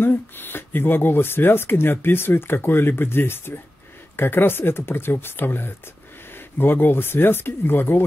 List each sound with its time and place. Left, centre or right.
0.0 s speech: left